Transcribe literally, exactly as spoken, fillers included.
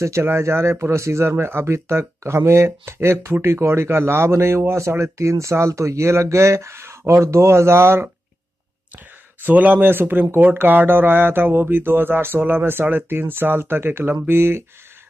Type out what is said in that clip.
से चलाए जा रहे प्रोसीजर में अभी तक हमें एक फूटी कौड़ी का लाभ नहीं हुआ। साढ़े तीन साल तो ये लग गए और दो हज़ार सोलह में सुप्रीम कोर्ट का आर्डर आया था, वो भी दो हज़ार सोलह में साढ़े तीन साल तक एक लंबी।